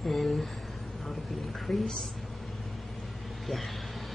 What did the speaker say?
And outer being crease. Yeah.